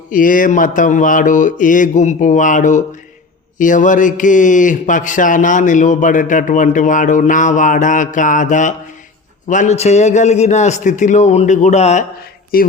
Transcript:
ఏ మతం వాడు, ఏ గుంపు వాడు, ఎవరికి పక్షాన నిలువబడేటటువంటి వాడు, నా వాడా కాదా, వాళ్ళు చేయగలిగిన స్థితిలో ఉండి కూడా ఈ.